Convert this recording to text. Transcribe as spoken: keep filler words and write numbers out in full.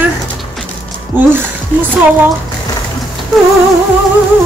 우, 무서워.